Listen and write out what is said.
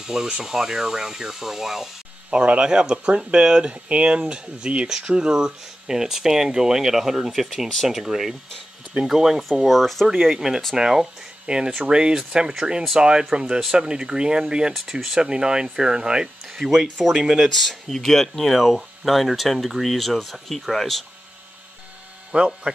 Blow some hot air around here for a while. Alright, I have the print bed and the extruder and its fan going at 115 centigrade. It's been going for 38 minutes now, and it's raised the temperature inside from the 70-degree ambient to 79 Fahrenheit. If you wait 40 minutes, you get, 9 or 10 degrees of heat rise. Well, I